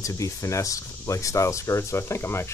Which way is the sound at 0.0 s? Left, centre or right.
Left.